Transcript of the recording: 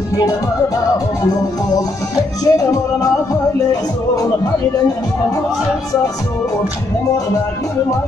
Չէր մոռնա հայ լեզուն, հայրենիքն ու սասուն, չէր մոռնա։